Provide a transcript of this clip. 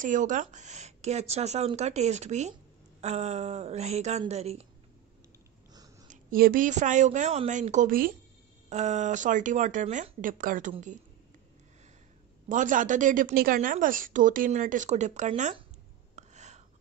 ये होगा कि अच्छा सा उनका टेस्ट भी रहेगा अंदर ही। ये भी फ्राई हो गए और मैं इनको भी सॉल्टी वाटर में डिप कर दूँगी। बहुत ज़्यादा देर डिप नहीं करना है, बस 2-3 मिनट इसको डिप करना है।